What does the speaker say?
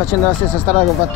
Facendo la stessa strada che ho fatto.